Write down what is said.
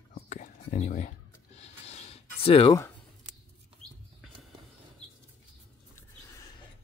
Okay, anyway. So,